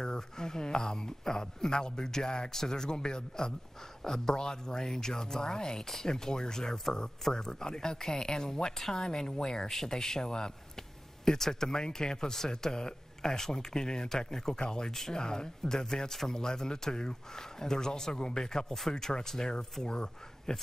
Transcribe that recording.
Malibu Jack. So there's going to be a broad range of employers there for everybody. Okay, and what time and where should they show up? It's at the main campus at Ashland Community and Technical College. The event's from 11 to 2. There's also going to be a couple food trucks there for if